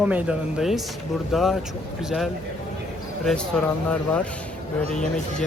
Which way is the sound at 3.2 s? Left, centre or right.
Centre.